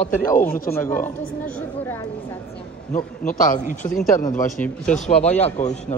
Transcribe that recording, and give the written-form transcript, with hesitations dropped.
Materiału wrzuconego. To jest na żywo realizacja. No tak, i przez internet właśnie. I to jest słaba jakość. No.